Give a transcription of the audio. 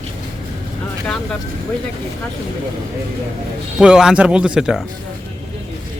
Answer বলতেছে এটা।